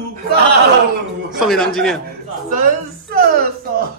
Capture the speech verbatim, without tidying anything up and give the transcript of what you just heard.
送给当纪念。神射手。